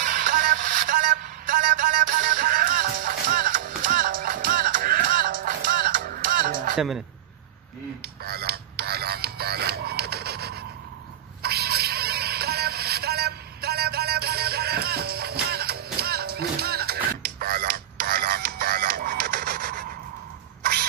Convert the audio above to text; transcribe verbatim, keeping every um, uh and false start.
Minute.